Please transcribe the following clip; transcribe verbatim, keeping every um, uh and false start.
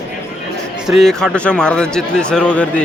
श्री खाटूश्याम महाराजांची इथली सर्व गर्दी.